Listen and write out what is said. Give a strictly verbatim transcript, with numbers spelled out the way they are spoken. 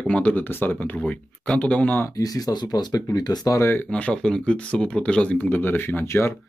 Recomandări de testare pentru voi. Ca întotdeauna, insist asupra aspectului testare, în așa fel încât să vă protejați din punct de vedere financiar.